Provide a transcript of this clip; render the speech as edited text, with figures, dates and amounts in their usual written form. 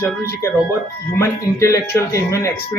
જરૂરી છે કે robot human intellectual કે હ્યુમન એક્સપિરિયન્સ.